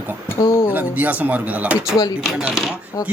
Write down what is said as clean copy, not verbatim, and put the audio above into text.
இருக்கும். இதெல்லாம் வித்தியாசமாக இருக்கும். இதெல்லாம் பிச்வாலி. டிஃப்ரெண்ட்டாக இருக்கும்.